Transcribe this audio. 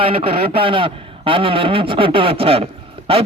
ఆయనకు రూపాన ఆయన నిర్మించుకుంటూ వచ్చాడు.